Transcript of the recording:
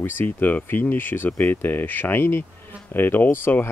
We see the finish is a bit shiny. It also